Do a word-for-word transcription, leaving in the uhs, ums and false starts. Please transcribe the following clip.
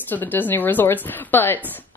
To the Disney resorts, but